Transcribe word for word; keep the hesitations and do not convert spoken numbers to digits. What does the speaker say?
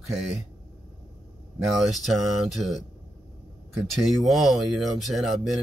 Okay, now it's time to continue on, you know what I'm saying? I've been